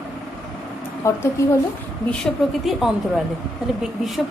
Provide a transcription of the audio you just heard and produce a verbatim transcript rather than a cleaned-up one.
অর্থ কি হলো? বিশ্ব প্রকৃতির অন্তরালে। তাহলে বিশ্ব।